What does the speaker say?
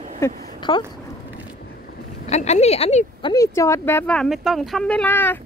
เขา อันนี้จอดแบบว่าไม่ต้องทำเวลา